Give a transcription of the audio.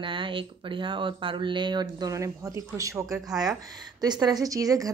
बनाया एक बढ़िया, और पारुल ने और दोनों ने बहुत ही खुश होकर खाया। तो इस तरह से चीज़ें घर।